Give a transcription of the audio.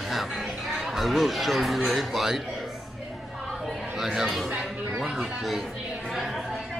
Happen. I will show you a bite. I have a wonderful